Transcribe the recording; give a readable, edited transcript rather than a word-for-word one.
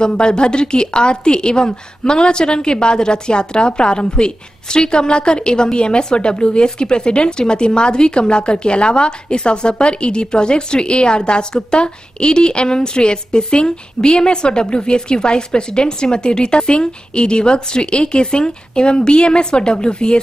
एवं बलभद्र की आरती एवं मंगलाचरण के बाद रथ यात्रा प्रारंभ हुई। श्री कमलाकर एवं BMS व WVS की प्रेसिडेंट श्रीमती माधवी कमलाकर के अलावा इस अवसर पर ED project Shri AR Dasgupta, ED MM Shri SP Singh, BMS व WVS की vice president Shrimati Rita Singh, ED work Shri AK Singh एवं BMS व WVS।